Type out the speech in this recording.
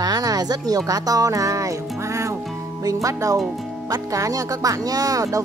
Cá này, rất nhiều cá to này. Wow, mình bắt đầu bắt cá nha các bạn nhá. Đầu